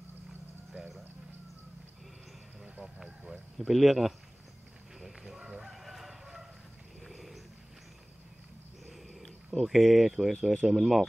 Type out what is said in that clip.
แตกแล้ว ทำไมกอไผ่สวย เดี๋ยวไปเลือกอ่ะ สวยสวยสวย โอเค สวยสวยสวยเหมือนหมอก